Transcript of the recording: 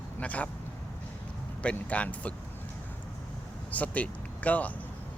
นะครับ เป็นการฝึก สติก็